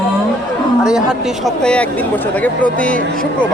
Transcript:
আর এই হাটটি সপ্তাহে একদিন বসে থাকে, প্রতি শুক্রবার।